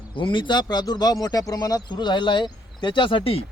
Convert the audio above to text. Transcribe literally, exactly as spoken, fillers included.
हुमणीचा प्रादुर्भाव मोठ्या प्रमाणात सुरू झालेला आहे. त्याच्यासाठी.